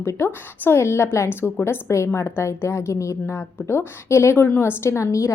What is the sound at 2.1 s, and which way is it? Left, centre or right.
A woman's voice, left.